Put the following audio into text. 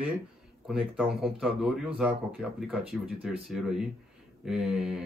Conectar um computador e usar qualquer aplicativo de terceiro aí.